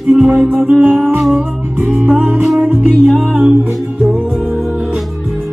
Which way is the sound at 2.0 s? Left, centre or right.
Right.